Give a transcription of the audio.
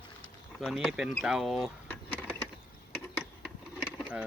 ตัวนี้เป็นเตา